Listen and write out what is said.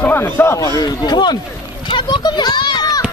Come on!